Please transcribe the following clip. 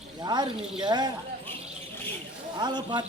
யாரு நீங்க? ஆளை பார்த்து.